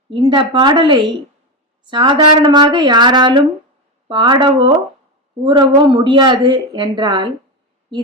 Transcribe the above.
இந்த பாடலை சாதாரணமாக யாராலும் பாடவோ கூறவோ முடியாது என்றால்.